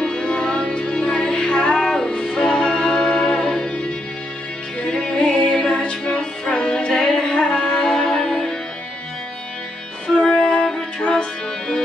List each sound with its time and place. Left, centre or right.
0.0 s music: centre
4.8 s music: centre
10.0 s music: left
11.0 s music: left